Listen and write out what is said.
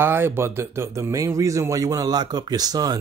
But the main reason why you want to lock up your son.